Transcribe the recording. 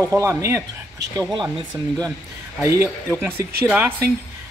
O rolamento, acho que é o rolamento, se não me engano. Aí eu consigo tirar sem.